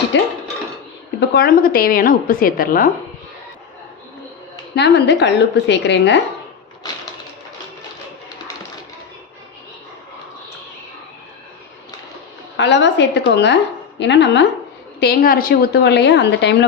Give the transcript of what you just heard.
இப்போ குழம்புக்கு தேவையான உப்பு சேர்த்துடலாம். நான் வந்து கல் உப்பு சேர்க்குறேங்க. அளவாக சேர்த்துக்கோங்க. ஏன்னா நம்ம தேங்காய் அரைச்சி ஊற்றுவோம் இல்லையா, அந்த டைமில்.